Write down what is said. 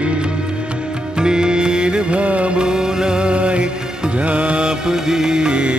নির্ভাবনায় ঝাঁপ দিয়ে।